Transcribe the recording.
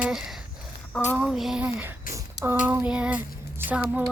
Oh yeah, oh yeah. Samolot.